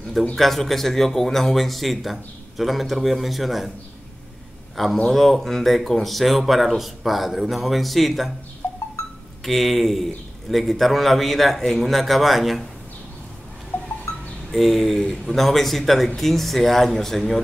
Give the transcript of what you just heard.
De un caso que se dio con una jovencita, solamente lo voy a mencionar, a modo de consejo para los padres. Una jovencita que le quitaron la vida en una cabaña, una jovencita de 15 años, señor.